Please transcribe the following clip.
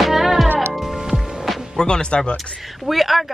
We're going to Starbucks. We are